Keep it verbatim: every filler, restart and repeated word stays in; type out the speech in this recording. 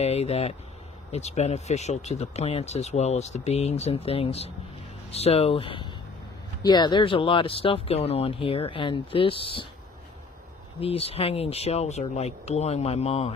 That it's beneficial to the plants as well as the beings and things. So yeah, there's a lot of stuff going on here, and this, these hanging shelves are like blowing my mind.